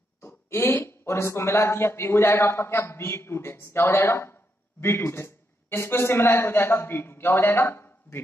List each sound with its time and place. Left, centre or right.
0.2 s speech: left